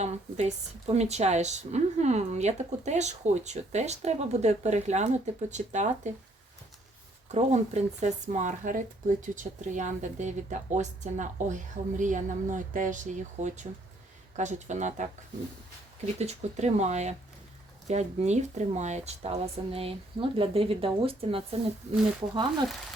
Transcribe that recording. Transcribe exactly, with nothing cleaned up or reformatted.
Десь помічаєш, угу, я таку теж хочу, теж треба буде переглянути, почитати. Crown Princess Маргарет, плетюча троянда Девіда Остіна. Ой, омріяна мною, теж її хочу. Кажуть, вона так квіточку тримає. П'ять днів тримає, читала за неї. Ну, для Девіда Остіна це непогано.